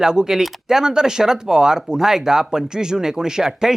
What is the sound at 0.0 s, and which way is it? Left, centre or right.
Speech, centre.